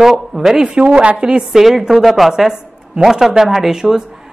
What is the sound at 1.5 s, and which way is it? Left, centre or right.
A woman's voice, centre.